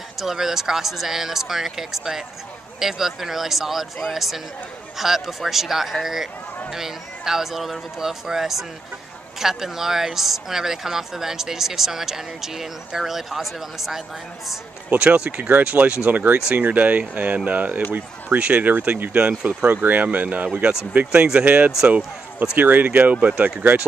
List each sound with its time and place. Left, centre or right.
0.2 s a woman's voice: centre
14.9 s speech: right